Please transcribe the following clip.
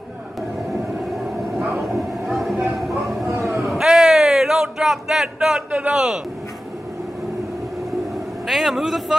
Hey, don't drop that da da da. Damn, who the fuck?